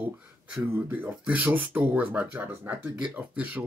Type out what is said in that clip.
to the official stores. My job is not to get official.